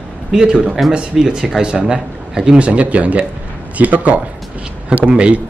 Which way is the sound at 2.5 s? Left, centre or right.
Right.